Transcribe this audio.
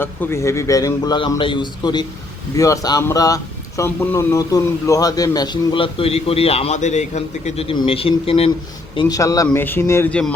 খুবই হেভি ব্যারিংগুলো আমরা ইউজ করি। ভিউয়ার্স, আমরা সম্পূর্ণ নতুন লোহা দিয়ে মেশিনগুলো তৈরি করি। আমাদের এইখান থেকে যদি মেশিন কেনেন, ইনশাল্লাহ মেশিনের যে